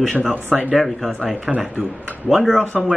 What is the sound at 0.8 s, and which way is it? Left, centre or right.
Speech, centre.